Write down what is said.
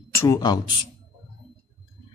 Throughout.